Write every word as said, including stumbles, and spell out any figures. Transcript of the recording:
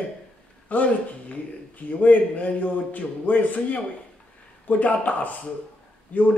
二十几几位，那有九位、十一位国家大师，有。